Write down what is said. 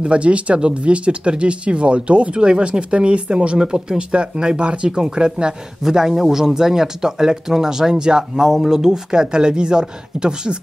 20 do 240 V. I tutaj właśnie w te miejsce możemy podpiąć te najbardziej konkretne, wydajne urządzenia, czy to elektronarzędzia, małą lodówkę, telewizor i to wszystko.